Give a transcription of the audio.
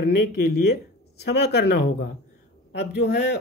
करने के लिए क्षमा करना होगा। अब जो है।